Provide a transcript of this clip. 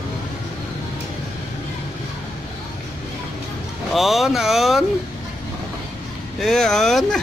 អូនអូនអេអូន។